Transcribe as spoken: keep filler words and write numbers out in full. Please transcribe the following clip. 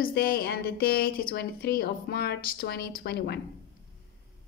Tuesday and the date twenty-three of March twenty twenty-one.